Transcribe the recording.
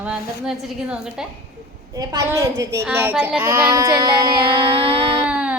വന്നിരുന്ന് വെച്ചിരിക്കുന്നു, നോക്കട്ടെ. പല്ല് വെച്ചിട്ടില്ല. പല്ലൊക്കെ കാണിച്ചെല്ലാരെ.